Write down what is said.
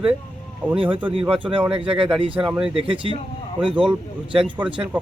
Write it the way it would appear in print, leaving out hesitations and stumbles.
উনি হয়তো নির্বাচনে অনেক জায়গায় দাঁড়িয়েছেন, আমরা দেখেছি উনি দল চেঞ্জ করেছেন।